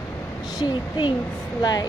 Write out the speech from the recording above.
She thinks like.